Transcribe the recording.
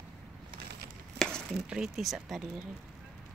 Sitting pretty sa ta diri.